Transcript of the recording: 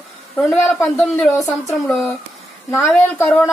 2019 సంవత్సరంలో novel corona.